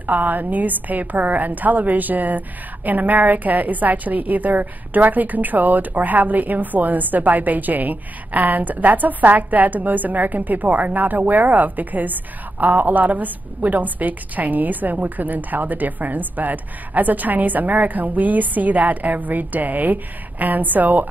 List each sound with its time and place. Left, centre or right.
0.0 s a woman's voice: right